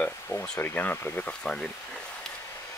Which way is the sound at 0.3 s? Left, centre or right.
Left.